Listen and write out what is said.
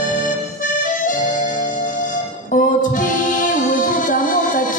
Od piły, buta, młota,